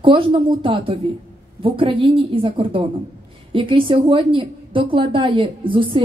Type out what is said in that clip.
Кожному татові в Україні і за кордоном, який сьогодні докладає зусилля.